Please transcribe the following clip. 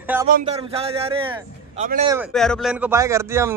अब हम धर्मशाला जा रहे हैं, अपने एरोप्लेन को बाय कर दिया हमने।